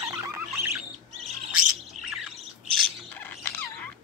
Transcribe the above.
(no speech)